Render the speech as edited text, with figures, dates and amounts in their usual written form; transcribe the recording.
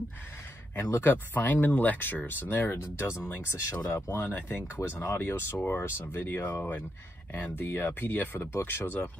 And look up Feynman lectures. And there are a dozen links that showed up. One, I think, was an audio source and video, and the PDF for the book shows up.